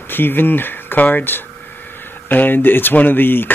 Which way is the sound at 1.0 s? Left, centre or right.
Left.